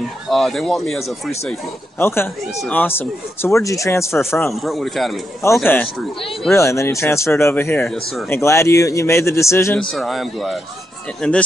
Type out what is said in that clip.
They want me as a free safety. Okay. Yes, sir. Awesome. So where did you transfer from? Brentwood Academy. Okay. Right down the street. Really? And then you transferred over here? Yes, sir. And glad you made the decision? Yes, sir. I am glad. And this